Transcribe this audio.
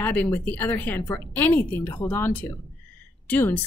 Grabbing with the other hand for anything to hold on to. Dune.